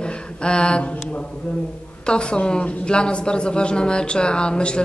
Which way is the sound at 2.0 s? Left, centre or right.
Left.